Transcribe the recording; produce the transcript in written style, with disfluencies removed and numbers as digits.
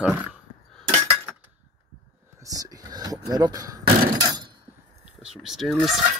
Let's see, open that up. This will be stainless.